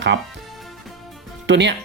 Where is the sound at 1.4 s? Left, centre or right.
Right.